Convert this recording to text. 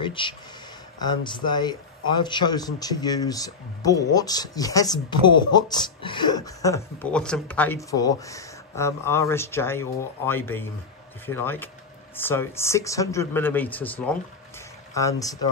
And I've chosen to use bought, yes, bought, bought and paid for, RSJ or I-beam, if you like. So it's 600 millimeters long, and there